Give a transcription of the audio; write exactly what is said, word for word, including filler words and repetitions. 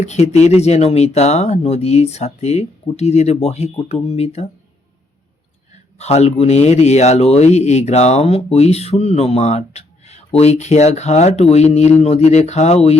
ক্ষেতের যেন মিতা, নদীর সাথে কুটিরের বহে কুটুম্বিতা। ফাল্গুনের এ আলোয় এ গ্রাম ওই শূন্য মাঠ, ওই খেয়াঘাট, ওই নীল নদীরেখা, ওই।